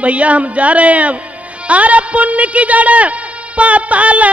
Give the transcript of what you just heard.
भैया हम जा रहे हैं अब। अरे पुण्य की जड़ पाताल।